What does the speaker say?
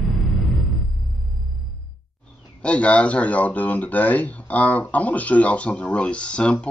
Hey guys, how are y'all doing today? I'm going to show y'all something really simple.